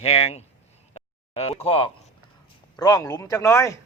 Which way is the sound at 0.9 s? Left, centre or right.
Left.